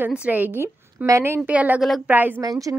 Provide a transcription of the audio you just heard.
रहेगी। मैंने इन पे अलग अलग प्राइस मेंशन।